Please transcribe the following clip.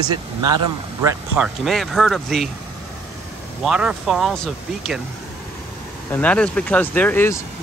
Visit Madame Brett Park. You may have heard of the Waterfalls of Beacon, and that is because there is